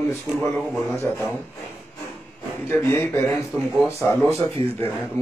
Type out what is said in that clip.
School वालों को बोलना चाहता हूँ कि जब यही पेरेंट्स तुमको सालों से फीस दे रहे हैं, तुम।